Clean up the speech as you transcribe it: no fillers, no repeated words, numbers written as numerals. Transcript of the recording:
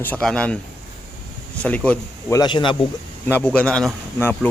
Sa kanan, sa likod. Wala siya nabuga na ano, na.